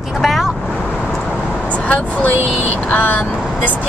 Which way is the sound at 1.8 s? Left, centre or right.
Left.